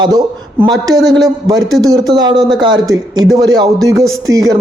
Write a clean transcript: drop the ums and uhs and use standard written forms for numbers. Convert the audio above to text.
അതോ മറ്റേതെങ്കിലും വരുത്തി തീർത്തതാണോ എന്ന കാര്യത്തിൽ ഇതുവരെ ഔദ്യോഗിക സ്ഥിരീകരണം.